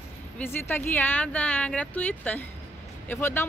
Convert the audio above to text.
Visita guiada gratuita. Eu vou dar